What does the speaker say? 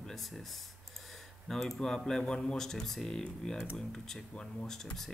Now if you apply one more step, say we are going to check one more step, say.